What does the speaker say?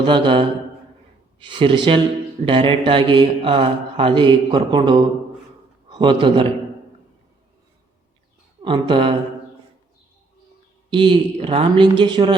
ಹೋದಾಗ ಶ್ರೀಶೈಲ ಡೈರೆಕ್ಟಾಗಿ ಆ ಹಾದಿ ಕರ್ಕೊಂಡು ಹೋಗ್ತದೆ ರೀ ಅಂತ. ಈ ರಾಮಲಿಂಗೇಶ್ವರ.